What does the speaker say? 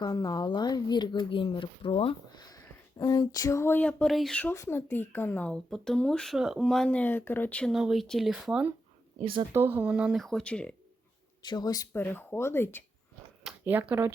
Канала Virgo Gamer Pro. Чого я перейшов на той канал? Тому що у мене, коротше, новий телефон, і за того воно не хоче чогось переходить. Я, коротше,